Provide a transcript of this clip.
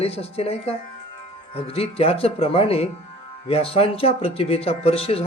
असते नाही का? अगदी त्याचप्रमाणे व्यासांच्या प्रतिभेचा स्पर्श.